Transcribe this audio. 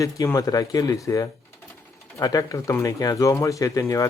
કિંમત રાખેલી છે. આ ટ્રેક્ટર તમને ક્યાં જોવા મળશે તેની વાત.